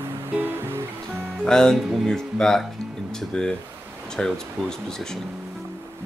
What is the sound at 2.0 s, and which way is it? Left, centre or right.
Speech, centre.